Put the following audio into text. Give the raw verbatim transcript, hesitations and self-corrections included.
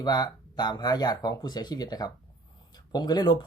ว่าตามหาญาติของผู้เสียชีวิตนะครับ ผมก็เลยลบ